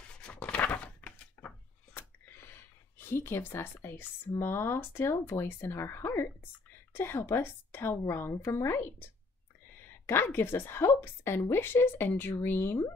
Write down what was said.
He gives us a small, still voice in our hearts to help us tell wrong from right. God gives us hopes and wishes and dreams.